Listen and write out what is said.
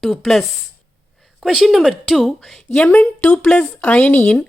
2+. Question number 2, Mn2+ அயனியின்